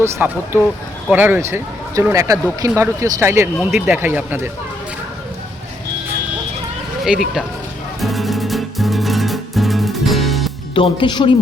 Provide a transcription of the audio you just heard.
স্থাপত্য করা রয়েছে। চলুন একটা দক্ষিণ ভারতীয় স্টাইলের মন্দির দেখাই আপনাদের। এই দিকটা দন্তেশ্বরী।